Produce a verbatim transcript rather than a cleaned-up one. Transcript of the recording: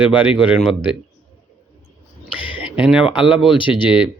বাড়িঘরের মধ্যে। এখানে আল্লাহ বলছে যে।